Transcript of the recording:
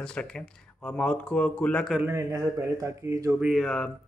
रखें और माउथ को कुल्ला कर लें लेने से पहले, ताकि जो भी।